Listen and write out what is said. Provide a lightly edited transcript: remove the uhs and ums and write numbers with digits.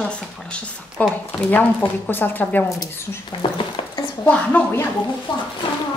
Lascia stare qua, lascia stare. Poi vediamo un po' che cos'altro abbiamo preso. Qua, no, Jacopo, qua.